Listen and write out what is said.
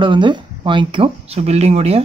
வந்து வாங்கிக்கும். ஸோ பில்டிங்கோடைய.